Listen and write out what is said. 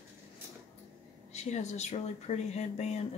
She has this really pretty headband.